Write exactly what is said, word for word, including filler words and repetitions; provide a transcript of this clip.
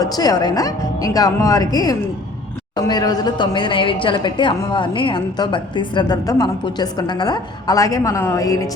ఎవరైనా. ఇంకా అమ్మవారికి తొమ్మిది రోజులు తొమ్మిది నైవేద్యాలు పెట్టి అమ్మవారిని ఎంతో భక్తి శ్రద్ధలతో మనం పూజ చేసుకుంటాం కదా. అలాగే మనం ఈ.